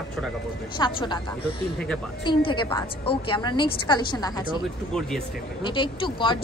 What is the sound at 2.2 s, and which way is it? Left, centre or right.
A woman's voice, centre.